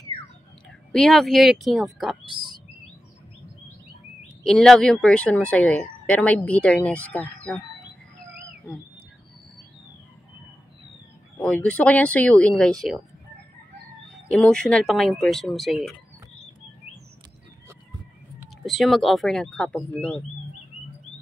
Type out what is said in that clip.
We have here the King of Cups. In love yung person mo sa'yo eh. Pero may bitterness ka, no? Oy, gusto ko niyang suyuin, guys, eh. Emotional pa nga yung person mo sa'yo eh. Gusto niyo mag-offer ng cup of love.